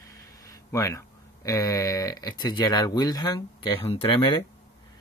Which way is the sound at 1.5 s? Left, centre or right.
Centre.